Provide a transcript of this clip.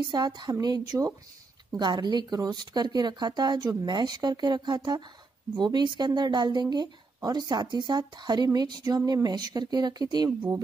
साथ हमने जो गार्लिक रोस्ट करके रखा था, जो मैश करके रखा था, वो भी इसके अंदर डाल देंगे। और साथ ही साथ हरी मिर्च जो हमने मैश करके रखी थी वो।